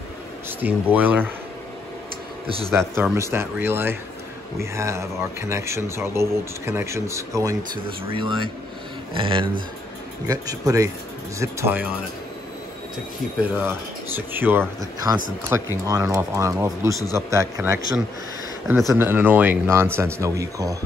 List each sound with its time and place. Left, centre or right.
0.6 s speech: centre
3.0 s speech: centre
13.4 s speech: centre